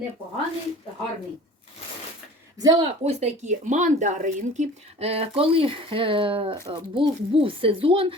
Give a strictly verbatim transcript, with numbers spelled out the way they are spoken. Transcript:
Непоганий, гарний. Взяла ось такі мандаринки. Е, Коли е, був, був сезон,